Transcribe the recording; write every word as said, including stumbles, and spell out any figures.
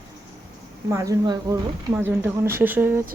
মাজন বার করবো, মাজনটা এখনও শেষ হয়ে গেছে।